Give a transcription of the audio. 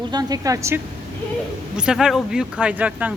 Buradan tekrar çık. Bu sefer o büyük kaydıraktan.